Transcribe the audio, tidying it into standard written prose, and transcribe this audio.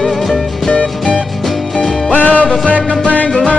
Well, the second thing to learn.